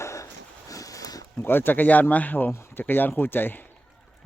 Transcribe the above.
ผมก็เอาจักรยานมาครับผมจักรยานคู่ใจ